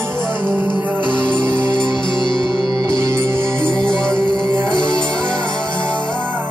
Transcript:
You want me now. You want me now.